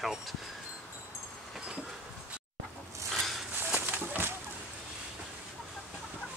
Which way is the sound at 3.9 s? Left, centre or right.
Right.